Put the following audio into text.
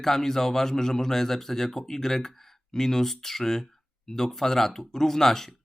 Zauważmy, że można je zapisać jako y minus 3 do kwadratu. Równa się.